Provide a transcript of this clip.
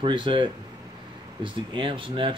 Preset is the Ampz